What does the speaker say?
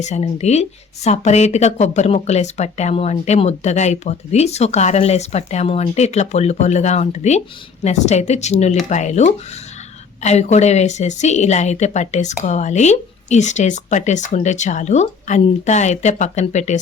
వేసానండి. సపరేట్గా కొబ్బరి ముక్కలు వేసి పట్టాము అంటే ముద్దగా అయిపోతుంది. సో కారంలో వేసి పట్టాము అంటే ఇట్లా పొల్లు పొల్లుగా ఉంటుంది. నెక్స్ట్ అయితే చిన్నుల్లిపాయలు అవి కూడా వేసేసి ఇలా అయితే పట్టేసుకోవాలి. ఈ స్టేజ్కి పట్టేసుకుంటే చాలు. అంతా అయితే పక్కన పెట్టేసి.